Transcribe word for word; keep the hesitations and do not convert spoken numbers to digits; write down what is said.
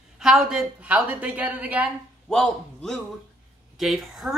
How did, how did they get it again? Well, Lou gave her